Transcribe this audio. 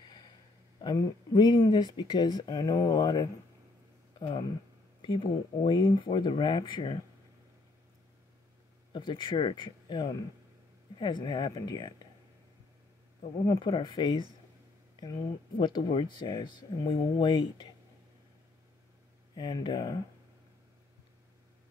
I'm reading this because I know a lot of people waiting for the rapture of the church. It hasn't happened yet. But we're going to put our faith in what the Word says, and we will wait. And